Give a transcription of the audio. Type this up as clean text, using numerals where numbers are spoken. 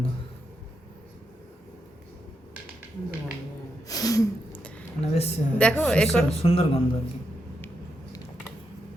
মানে বেশ দেখো, সুন্দর গন্ধ আর কি।